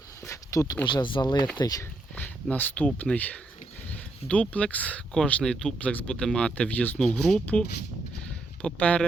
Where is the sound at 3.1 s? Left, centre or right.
Left.